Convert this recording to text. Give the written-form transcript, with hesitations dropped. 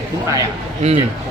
ขึ้นไปอ่ะ อืม